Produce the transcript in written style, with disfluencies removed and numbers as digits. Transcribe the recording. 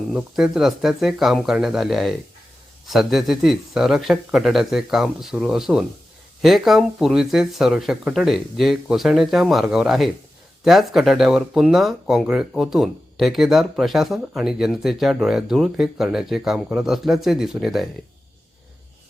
नुकतेच रस्त्याचे काम करण्यात आले आहे. सद्यस्थितीत संरक्षक कटड्याचे काम सुरू असून हे काम पूर्वीचेच संरक्षक कटडे जे कोसळण्याच्या मार्गावर आहेत, त्याच कटड्यावर पुन्हा कॉन्क्रीट ओतून ठेकेदार प्रशासन आणि जनतेच्या डोळ्यात धूळफेक करण्याचे काम करत असल्याचे दिसून येत आहे.